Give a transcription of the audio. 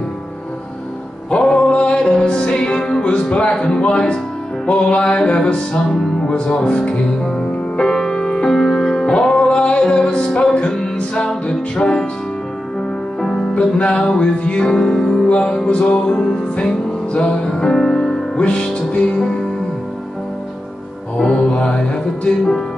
All I'd ever seen was black and white, all I'd ever sung was off-key. All I'd ever spoken sounded trite, but now with you I was all the things I wished to be. All I ever did.